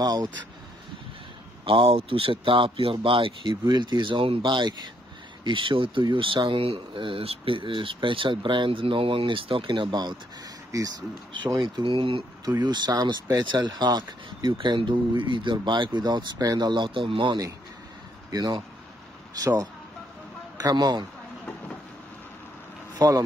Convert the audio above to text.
About how to set up your bike. He built his own bike. He showed to you some special brand no one is talking about. He's showing to you some special hack you can do with your bike without spend a lot of money, you know. So come on, follow.